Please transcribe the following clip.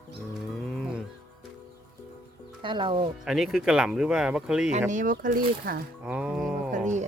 อืม ถ้าเรา อันนี้คือกระหล่ำหรือว่าบรอกโคลี่ครับ อันนี้บรอกโคลี่ค่ะ อ๋อ อันนี้บรอกโคลี่